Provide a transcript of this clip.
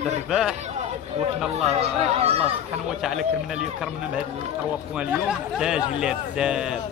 الرباح، وحنا الله سبحانه وتعالى كرمنا بهاد ال 3 points اليوم، محتاجين ليه بزاف.